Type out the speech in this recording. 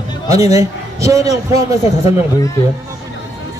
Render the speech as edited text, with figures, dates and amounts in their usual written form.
아니네. 희원이 형 포함해서 5명 모일게요.